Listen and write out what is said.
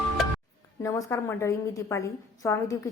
नमस्कार मंडळी, मी दीपाली, स्वामीदीप.